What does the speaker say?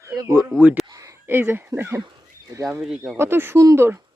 এই যে দেখেন এটা আমেরিকা, কত সুন্দর।